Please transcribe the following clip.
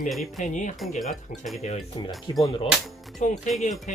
팬이 한 개가 장착이 되어 있습니다. 기본으로 총 3개의